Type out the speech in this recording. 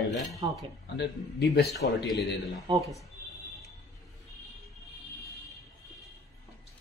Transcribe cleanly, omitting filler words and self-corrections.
ಇದೆ. ಅಂದ್ರೆ the best ಕ್ವಾಲಿಟಿಯಲ್ಲಿ ಇದೆ ಇದೆಲ್ಲ. Okay sir.